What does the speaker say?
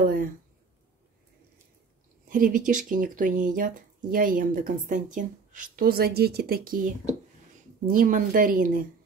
Ребятишки никто не едят. Я ем, да Константин. Что за дети такие? Не мандарины.